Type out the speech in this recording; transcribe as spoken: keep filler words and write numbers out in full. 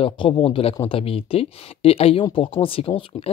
Probants de la comptabilité et ayant pour conséquence une.